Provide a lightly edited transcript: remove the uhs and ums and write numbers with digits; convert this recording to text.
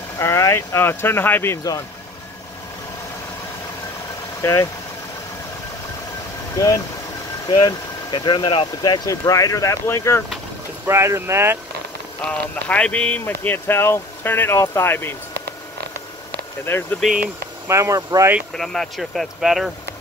All right, turn the high beams on. Okay. Good, good. Okay, turn that off. It's actually brighter, that blinker. It's brighter than that. The high beam, I can't tell. Turn it off the high beams. Okay, there's the beam. Mine weren't bright, but I'm not sure if that's better.